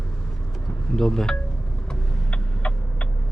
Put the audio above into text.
Dobę.